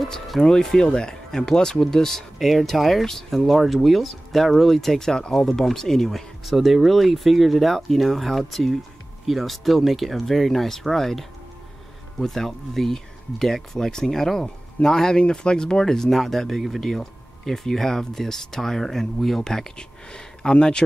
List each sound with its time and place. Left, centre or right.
0.5 s speech: centre
6.4 s speech: centre
16.9 s speech: centre